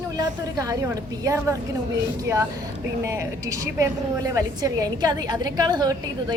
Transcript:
ഇല്ലാത്തൊരു കാര്യമാണ് PR വർക്കിന് ഉപയോഗിക്കുക, പിന്നെ ടിഷ്യൂ പേപ്പർ പോലെ വലിച്ചെറിയുക. എനിക്കത് അതിനേക്കാൾ ഹേർട്ട് ചെയ്തത്.